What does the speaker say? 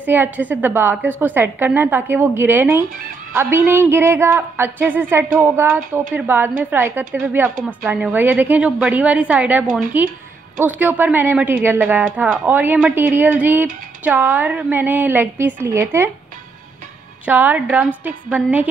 से अच्छे से दबा के उसको सेट करना है ताकि वो गिरे नहीं। अभी नहीं गिरेगा, अच्छे से सेट होगा तो फिर बाद में फ्राई करते हुए भी आपको मसला नहीं होगा। ये देखें जो बड़ी वाली साइड है बोन की, उसके ऊपर मैंने मटेरियल लगाया था। और ये मटेरियल जी 4 मैंने लेग पीस लिए थे, 4 ड्रम स्टिक्स बनने के।